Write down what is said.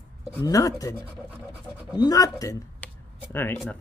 Nothing. Nothing. All right, nothing.